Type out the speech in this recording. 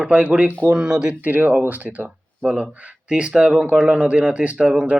জলপাইগুড়ি কোন নদীর তীরে অবস্থিত বলো? তিস্তা এবং করলা নদী, না তিস্তা এবং